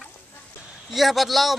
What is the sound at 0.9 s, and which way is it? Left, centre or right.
Speech, centre.